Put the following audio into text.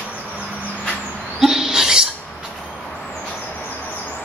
Alisa.